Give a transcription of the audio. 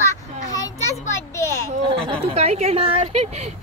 ह्यांचाच birthday आहे. हो, मग तू काय घेणार?